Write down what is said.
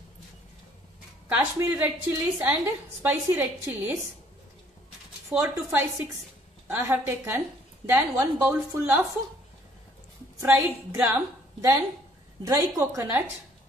Kashmiri red chillies and spicy red chillies 4 to 5 6 I have taken. Then one bowl full of fried gram, then dry coconut.